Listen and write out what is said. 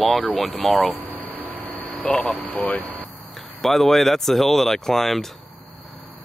Longer one tomorrow. Oh boy. By the way, that's the hill that I climbed.